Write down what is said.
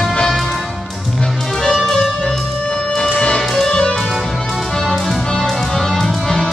(no speech)